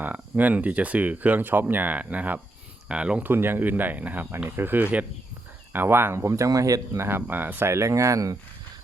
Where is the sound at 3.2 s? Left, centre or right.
Right.